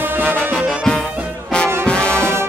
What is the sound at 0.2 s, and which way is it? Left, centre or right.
Music, right.